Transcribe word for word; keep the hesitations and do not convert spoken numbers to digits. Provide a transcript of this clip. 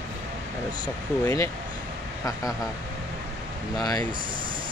That is so cool, ain't it? Ha ha ha. Nice.